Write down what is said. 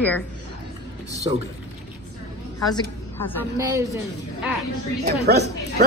Here. So good. How's it? How's it? Amazing. And press.